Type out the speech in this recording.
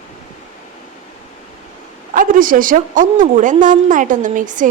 അതിനുശേഷം ഒന്നും കൂടെ നന്നായിട്ടൊന്ന് മിക്സ്.